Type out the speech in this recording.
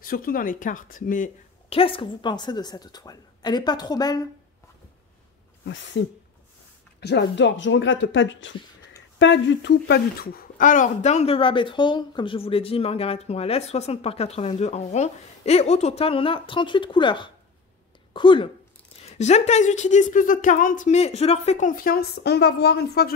Surtout dans les cartes. Mais qu'est-ce que vous pensez de cette toile? Elle est pas trop belle? Ah si. Je l'adore, je regrette pas du tout. Pas du tout, pas du tout. Alors, Down the Rabbit Hole, comme je vous l'ai dit, Margaret Morales, 60 par 82 en rond. Et au total, on a 38 couleurs. Cool. J'aime quand ils utilisent plus de 40, mais je leur fais confiance. On va voir une fois que je